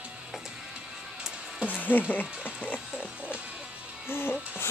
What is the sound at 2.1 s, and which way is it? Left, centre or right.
Speech, left.